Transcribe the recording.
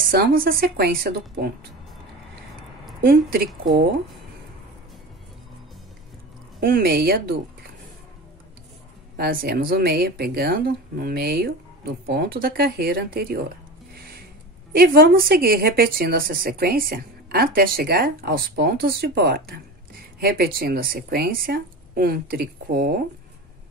Começamos a sequência do ponto. Um tricô, um meia duplo. Fazemos o meia pegando no meio do ponto da carreira anterior. E vamos seguir repetindo essa sequência até chegar aos pontos de borda. Repetindo a sequência, um tricô,